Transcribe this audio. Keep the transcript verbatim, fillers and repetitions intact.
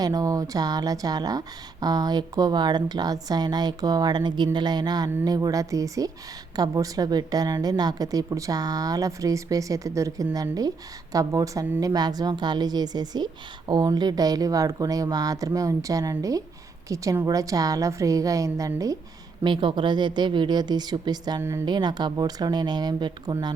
నేను చాలా చాలా ఎక్కువ వాడని క్లాత్స్ అయినా, ఎక్కువ వాడని గిన్నెలైనా అన్నీ కూడా తీసి కబోర్డ్స్లో పెట్టానండి. నాకైతే ఇప్పుడు చాలా ఫ్రీ స్పేస్ అయితే దొరికిందండి. కబోర్డ్స్ అన్నీ మ్యాక్సిమం ఖాళీ చేసేసి ఓన్లీ డైలీ వాడుకునేవి మాత్రమే ఉంచానండి. కిచెన్ కూడా చాలా ఫ్రీగా అయిందండి. మీకు ఒకరోజు అయితే వీడియో తీసి చూపిస్తానండి నా కబోర్డ్స్లో నేను ఏమేమి పెట్టుకున్నాను.